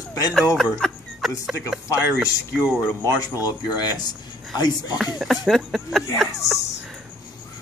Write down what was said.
Bend over. Let's stick a fiery skewer with a marshmallow up your ass. Ice bucket. Yes.